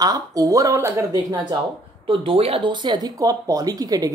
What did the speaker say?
आप ओवरऑल अगर देखना चाहो तो दो या दो से अधिक को आप पॉली की कैटेगरी।